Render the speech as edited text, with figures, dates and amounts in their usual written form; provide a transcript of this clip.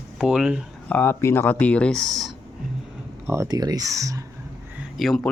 Full, pinaka-tiris. Oh, tiris. Yung full.